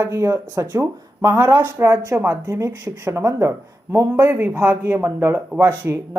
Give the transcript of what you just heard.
सचिव, महाराष्ट्र राज्य माध्यमिक शिक्षण मंडळ, मुंबई विभागीय मंडळ, वाशी.